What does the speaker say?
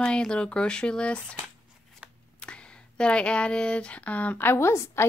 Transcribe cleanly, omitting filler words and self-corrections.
My little grocery list that I added. I